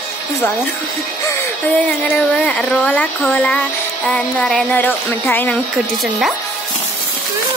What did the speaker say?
അത് ഞങ്ങൾ റോല കോല എന്ന് പറയുന്ന ഒരു മിഠായി ഞങ്ങൾക്ക് കിട്ടിയിട്ടുണ്ട്.